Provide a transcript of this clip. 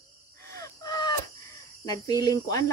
Nagfeeling kuan.